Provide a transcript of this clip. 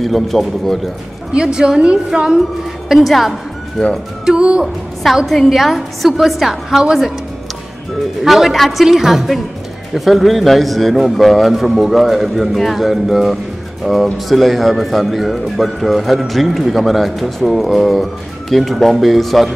Feel on top of the world, yeah. Your journey from Punjab to South India superstar, how was it? How it actually happened? It felt really nice. I'm from Moga, everyone knows, and still I have my family here, but had a dream to become an actor, so came to Bombay, started